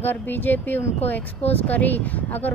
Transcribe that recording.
अगर बीजेपी उनको एक्सपोज करी, अगर।